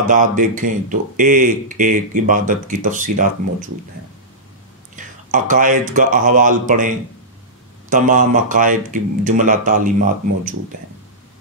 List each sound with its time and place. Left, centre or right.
0.1 s speech: right
4.9 s speech: right
7.9 s speech: right